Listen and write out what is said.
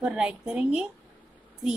पर राइट करेंगे 3।